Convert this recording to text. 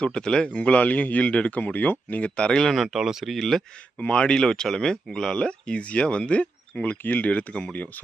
தோட்டத்தில் உங்களாலையும் ஈல்டு எடுக்க முடியும். நீங்கள் தரையில் நட்டாலும் சரி, இல்லை மாடியில் வச்சாலுமே உங்களால் ஈஸியாக வந்து உங்களுக்கு ஈல்டு எடுத்துக்க முடியும்.